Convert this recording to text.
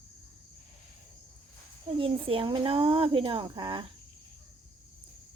ได้ยินเสียงไหมเนาะพี่น้องคะ